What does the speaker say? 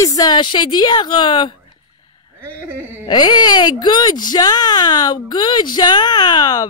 Is Shady. Hey, good job, good job.